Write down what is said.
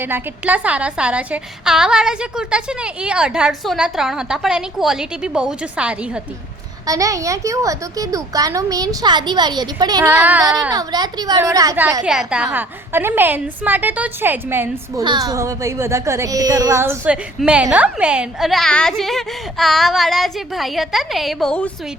ના કેટલા સારા સારા છે. આ વાળા જે કુર્તા છે ને, એ 1800ના ત્રણ હતા, પણ એની ક્વોલિટી બી બહુ જ સારી હતી. અને અહીંયા કેવું હતું કે દુકાનો મેઇન શાદીવાળી હતી, પણ એની અંદર નવરાત્રી વાળું રાખ્યા હતા. હા, અને મેન્સ માટે તો છે જ. મેન્સ બોલું છું હવે, પછી બધા કરેક્ટ કરવા આવશે. મેન, હા, મેન. અને આ વાળા જે ભાઈ હતા ને, એ બહુ સ્વીટ.